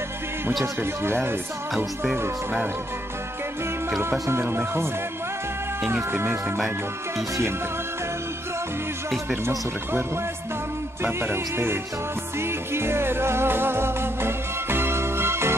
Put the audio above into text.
Muchas felicidades a ustedes, madres. Que lo pasen de lo mejor en este mes de mayo y siempre. Este hermoso recuerdo va para ustedes.